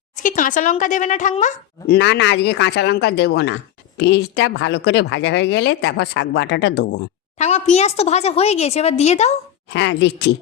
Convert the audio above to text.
আজকে কাঁচা লঙ্কা দেবে না ঠাকমা? না না, আজকে কাঁচা লঙ্কা দেবো না। পেঁয়াজটা ভালো করে ভাজা হয়ে গেলে তারপর শাক বাটাটা দেবো। ঠাকমা, পেঁয়াজ তো ভাজা হয়ে গিয়েছে, এবার দিয়ে দাও। হ্যাঁ, দিচ্ছি।